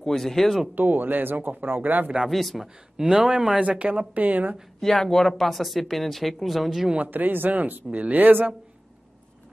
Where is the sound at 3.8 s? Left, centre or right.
Right.